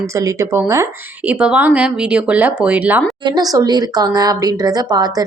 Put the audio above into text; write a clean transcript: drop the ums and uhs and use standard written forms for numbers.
சொல்லிட்டு போங்க. இப்போ வாங்க வீடியோக்குள்ளே போயிடலாம். என்ன சொல்லியிருக்காங்க அப்படின்றத பார்த்து.